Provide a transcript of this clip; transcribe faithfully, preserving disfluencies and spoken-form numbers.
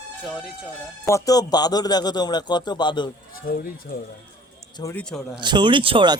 কত বাদর দেখো তোমরা, কত বাদর। ছৌরি ছৌড়া, ছৌরি ছৌড়া, ছৌড়ি ছড়া।